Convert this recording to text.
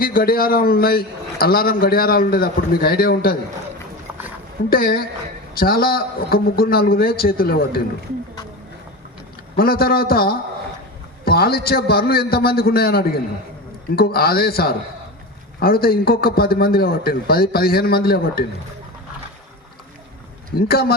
గడియారాలు ఉన్నాయి, అలారం గడియారాలు ఉండేది అప్పుడు, మీకు ఐడియా ఉంటుంది. ఉంటే చాలా ఒక ముగ్గురు నలుగురే చేతులు పట్టిండ్రు. మళ్ళీ తర్వాత పాలిచ్చే బర్రెలు ఎంతమందికి ఉన్నాయని అడిగిండ్రు. ఇంకొక అదే సారు అడిగితే ఇంకొక 10 మంది పట్టిండ్రు, 10-15 మంది పట్టిండ్రు. ఇంకా.